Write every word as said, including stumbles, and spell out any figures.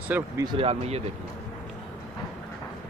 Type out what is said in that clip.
सिर्फ बीस रियाल में। ये देखें।